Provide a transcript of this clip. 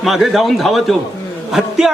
मागे जाऊन धावत येऊन हत्ती.